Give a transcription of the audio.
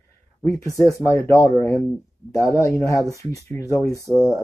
Repossess my daughter and dada. You know how the Three Stooges always.